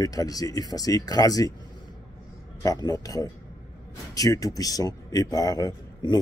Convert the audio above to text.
Neutralisé, effacé, écrasé par notre Dieu Tout-Puissant et par nos